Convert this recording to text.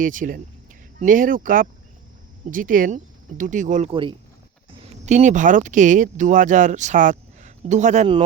দিয়েছিলেন। নেহেরু কাপ জিতেন দুটি গোল করে। তিনি ভারতকে 2007, 2009।